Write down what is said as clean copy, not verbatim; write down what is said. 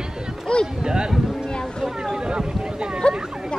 Uy! Hop!